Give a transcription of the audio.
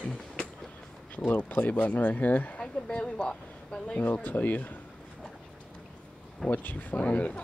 There's a little play button right here. I can barely walk. My legs hurt. It'll tell you what you filmed.